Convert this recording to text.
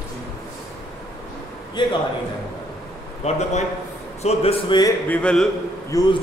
ये कहानी है। Got the point? So this way we will use.